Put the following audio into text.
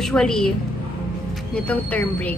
Usually, nitong term break,